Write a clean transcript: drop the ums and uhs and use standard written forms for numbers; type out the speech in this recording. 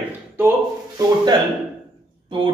तो टोटल।